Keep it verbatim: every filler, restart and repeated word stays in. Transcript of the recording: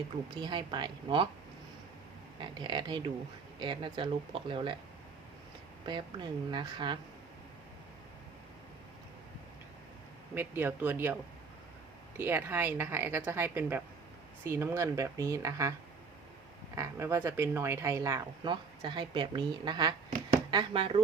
กลุ่มที่ให้ไปเนาะ เดี๋ยวแอดให้ดูแอดน่าจะลบออกแล้วแหละ แป๊บหนึ่งนะคะ เม็ดเดียวตัวเดียว ที่แอดให้นะคะแอดก็จะให้เป็นแบบสีน้ำเงินแบบนี้นะคะ อ่ะไม่ว่าจะเป็นนอยไทยลาวเนาะจะให้แบบนี้นะคะ อ่ะมา